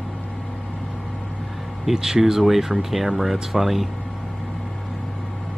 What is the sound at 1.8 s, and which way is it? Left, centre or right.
Speech, centre.